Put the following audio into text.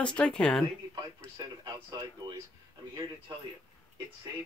Best I can. 95% of outside noise. I'm here to tell you, it saves.